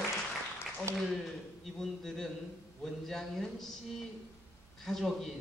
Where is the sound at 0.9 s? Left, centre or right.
Right.